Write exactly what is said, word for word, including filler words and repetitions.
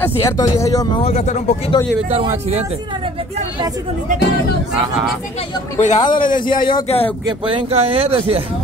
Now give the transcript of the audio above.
Es cierto, dije yo, mejor gastar un poquito y evitar un accidente. Ajá. Cuidado, le decía yo, que, que pueden caer, decía.